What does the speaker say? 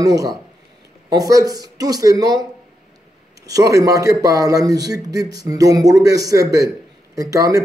Nora. En fait, tous ces noms sont remarqués par la musique dite Ndombolo bien Seben, incarnée